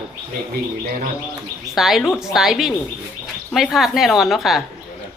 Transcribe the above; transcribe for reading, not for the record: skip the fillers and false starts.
เลขวิ่งนี่แน่นอน สายรูดสายวิ่ง ไม่พลาดแน่นอนเนาะค่ะ